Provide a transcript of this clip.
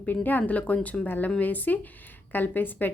పిండి అందులో కొంచెం బెల్లం వేసి కలిపేసి.